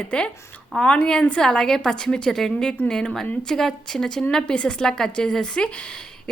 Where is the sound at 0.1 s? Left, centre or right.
Left.